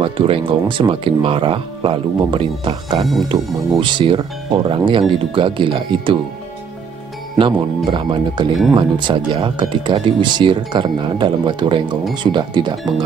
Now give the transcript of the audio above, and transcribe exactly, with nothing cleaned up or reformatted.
Waturenggong semakin marah lalu memerintahkan untuk mengusir orang yang diduga gila itu. Namun Brahmana Keling manut saja ketika diusir karena Dalem Waturenggong sudah tidak mengaku.